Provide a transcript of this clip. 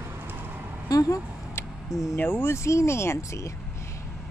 Nosy Nancy.